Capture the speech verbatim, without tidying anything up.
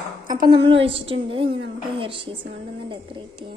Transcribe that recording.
അപ്പം നമ്മൾ ഒഴിച്ചിട്ടുണ്ട്. ഇനി നമുക്ക് ഹെർഷീസ് കൊണ്ടൊന്ന് ഡെക്കറേറ്റ് ചെയ്യാം.